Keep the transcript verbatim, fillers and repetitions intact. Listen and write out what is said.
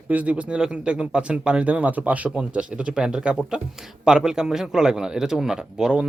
Piece দুই piece নিলেও কিন্তু একদম পাচ্ছেন পানির দামে মাত্র পাঁচশো পঞ্চাশ। এটা হচ্ছে প্যান্টের কাপড়টা, পার্পেল কম্বিনেশন, খোলা লাগবে না। এটা হচ্ছে ওন্নাটা, বড়।